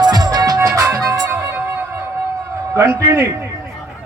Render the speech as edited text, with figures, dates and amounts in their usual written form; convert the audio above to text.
ઘંટીની.